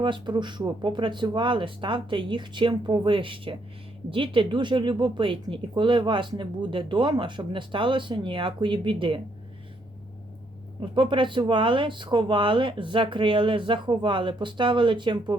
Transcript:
Вас прошу, попрацювали, ставте їх чим повище. Діти дуже любопитні, і коли вас не буде вдома, щоб не сталося ніякої біди. Попрацювали, сховали, закрили, заховали, поставили чим повище.